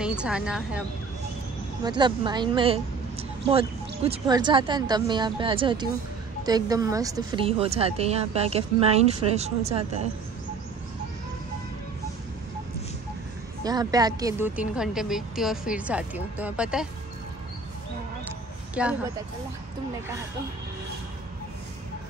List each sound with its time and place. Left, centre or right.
0.0 s speech: centre
1.9 s a woman's voice: centre
13.7 s speech: centre
18.8 s speech: centre